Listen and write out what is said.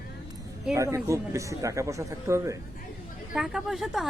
এরকম একজন তার কি খুব মনের বেশি টাকা পয়সা থাকতে হবে? টাকা পয়সা তো।